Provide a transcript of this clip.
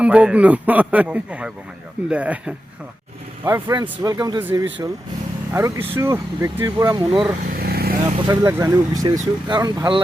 সম্ভৱ নহয়। সম্ভৱ নহয় বঙাইগাঁও। দে। Hi friends, welcome to JB Soul. আৰু কিছু ব্যক্তিৰ পৰা মনৰ কথাবিলাক জানিব বিচাৰিছোঁ, কাৰণ ভাল।